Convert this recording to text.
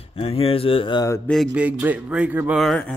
And here's a big, big breaker bar.